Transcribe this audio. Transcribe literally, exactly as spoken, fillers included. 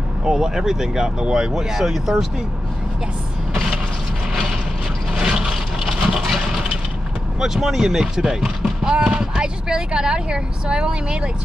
Oh, everything got in the way. What? Yeah. So you thirsty? Yes. How much money you make today? Um, I just barely got out of here, so I've only made like